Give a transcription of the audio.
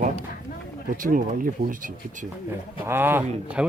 너 찍은 거 봐. 이게 보이지, 그치? 네. 아, 잘못.